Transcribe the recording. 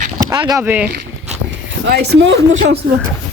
Aga be. Ay, smooth mo siyang smooth.